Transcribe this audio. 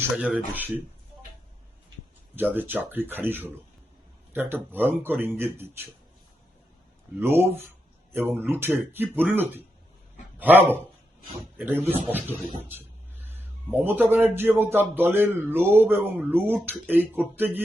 হাজারের বেশি যাদের চাকরি খারিজ হলো, এটা একটা ভয়ঙ্কর ইঙ্গিত দিচ্ছে। লোভ এবং লুঠের কি পরিণতি ভয়াবহ, এটা কিন্তু স্পষ্ট হয়ে যাচ্ছে। মমতা ব্যানার্জি এবং তার দলের লোভ এবং লুট এই করতে গিয়ে।